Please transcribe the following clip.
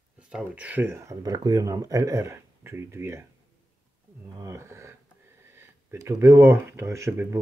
Zostały 3, ale brakuje nam LR, czyli 2. Ach, by tu było, to jeszcze by było.